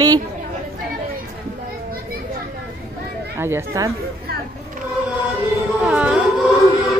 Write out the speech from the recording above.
Allá están.